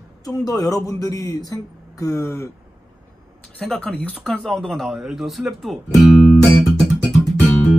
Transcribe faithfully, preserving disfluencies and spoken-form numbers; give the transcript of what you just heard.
좀 더 여러분들이 생, 그 생각하는 익숙한 사운드가 나와요. 예를 들어 slap도.